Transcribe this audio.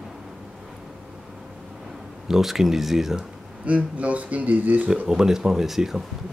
No skin disease, huh? No skin disease. Wait, open his mouth and see, come.